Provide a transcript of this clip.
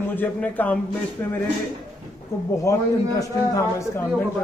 मुझे अपने काम में इसमें मेरे को बहुत इंटरेस्टिंग था मैं इस काम में।